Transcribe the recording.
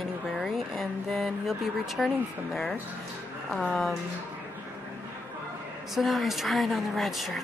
January, and then he'll be returning from there. So now he's trying on the red shirt.